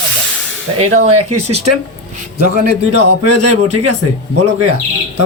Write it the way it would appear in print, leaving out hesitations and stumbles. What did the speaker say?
যায়। তো এটাও একই সিস্টেম, যখন এই দুইটা অফ হয়ে যাইব, ঠিক আছে, বলো গিয়া।